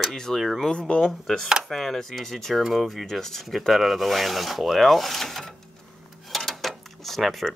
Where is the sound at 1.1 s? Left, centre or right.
Centre.